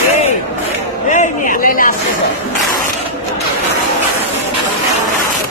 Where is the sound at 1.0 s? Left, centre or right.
Left.